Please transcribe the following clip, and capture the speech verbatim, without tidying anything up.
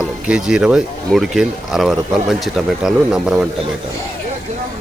KG ఇరవై, మూడు కేజీలు అరవై రూపాయలు. మంచి టమాటాలు, నంబర్ వన్ టమాటాలు.